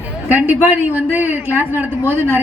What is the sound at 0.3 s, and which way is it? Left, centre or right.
A man's voice, right.